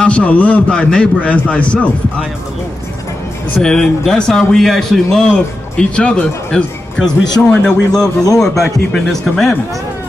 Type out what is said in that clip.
Thou shalt love thy neighbor as thyself. I am the Lord. And that's how we actually love each other, is because we showing that we love the Lord by keeping his commandments.